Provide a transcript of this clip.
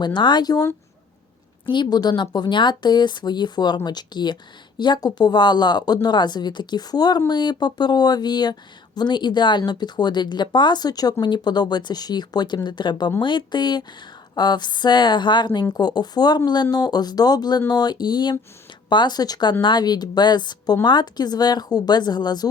Вминаю і буду наповняти свої формочки. Я купувала одноразові такі форми паперові, вони ідеально підходять для пасочок, мені подобається, що їх потім не треба мити. Все гарненько оформлено, оздоблено і пасочка навіть без помадки зверху, без глазурі.